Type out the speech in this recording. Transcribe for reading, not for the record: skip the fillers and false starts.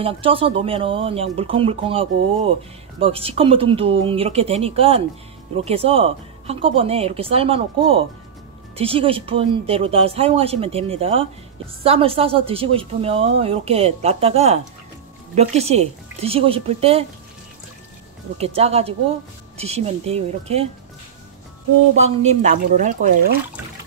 그냥 쪄서 놓으면은 그냥 물컹물컹하고 막 시커머둥둥 이렇게 되니까 이렇게 해서 한꺼번에 이렇게 삶아 놓고 드시고 싶은 대로 다 사용하시면 됩니다. 쌈을 싸서 드시고 싶으면 이렇게 놨다가 몇 개씩 드시고 싶을 때 이렇게 짜가지고 드시면 돼요. 이렇게 호박잎 나물을 할 거예요.